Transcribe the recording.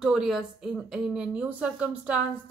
Victorious in a new circumstance.